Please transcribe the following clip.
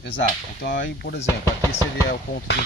Exato. Então aí, por exemplo, aqui seria o ponto de